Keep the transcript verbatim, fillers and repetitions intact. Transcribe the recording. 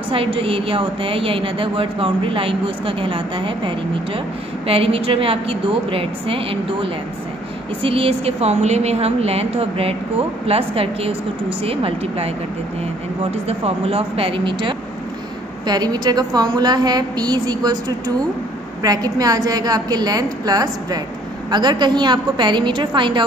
Side जो area होता है या in other words boundary line, वो इसका कहलाता है पेरीमीटर। पेरीमीटर में आपकी दो ब्रेड्स हैं एंड दो लेंथ्स हैं, इसीलिए इसके फॉर्मूले में हम लेंथ और ब्रेड्थ को प्लस करके उसको टू से मल्टीप्लाई कर देते हैं। And what is the formula of perimeter? Perimeter का फॉर्मूला है P is equals to two, bracket में आ जाएगा आपके length plus breadth. अगर कहीं आपको perimeter find out.